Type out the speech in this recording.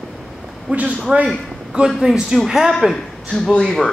Which is great. Good things do happen to believers.